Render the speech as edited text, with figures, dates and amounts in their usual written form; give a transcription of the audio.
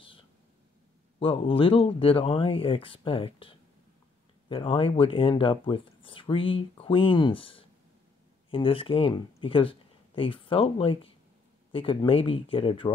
Well, little did I expect that I would end up with 3 queens in this game, because they felt like they could maybe get a draw.